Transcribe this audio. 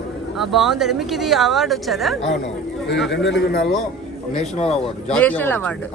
బాగుందండి. మీకు ఇది అవార్డు వచ్చారా? అవును, ఇది 2024లో నేషనల్ అవార్డు, జాతీయ నేషనల్ అవార్డు.